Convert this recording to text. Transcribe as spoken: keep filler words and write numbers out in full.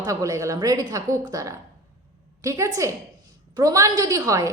কথা বলে গেলাম, রেডি থাকুক তারা, ঠিক আছে? প্রমাণ যদি হয়।